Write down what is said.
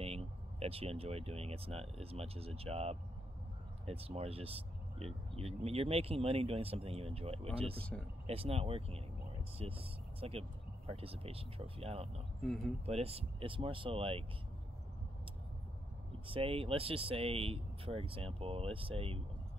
Thing that you enjoy doing. It's not as much as a job. It's more just you're making money doing something you enjoy, which is 100%. It's not working anymore. It's like a participation trophy. I don't know. But it's more so like, let's just say, for example, let's say